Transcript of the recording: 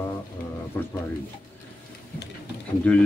برج بوعريريج. الحمد لله.